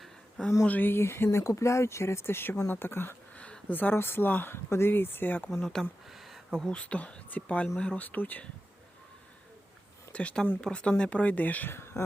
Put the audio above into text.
Може, її і не купляють через те, що вона така заросла. Подивіться, як воно там густо, ці пальми ростуть. Це ж там просто не пройдеш.